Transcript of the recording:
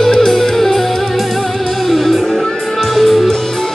(no speech)